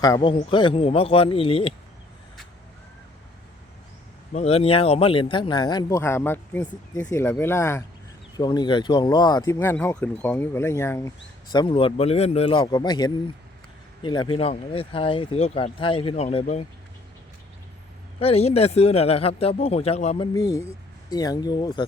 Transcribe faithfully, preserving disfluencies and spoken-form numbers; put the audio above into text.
ข้าบ่ฮู้เคยฮู้มาก่อนอีหลี บังเอิญย่างออกมาเล่นทางหน้างานผู้ขามักจั่งซี้จั่งซี้ล่ะเวลา ช่วงนี้ก็ช่วงรอทีมงานเราขึ้นของอยู่ก็เลยย่างสำรวจบริเวณโดยรอบก็มาเห็น นี่แหละพี่น้องก็เลยถ่ายถือโอกาสถ่ายให้พี่น้องได้เบิ่ง เคยได้ยินแต่ชื่อนั่นแหละครับ แต่บ่รู้จักว่ามันมีอิหยังอยู่ส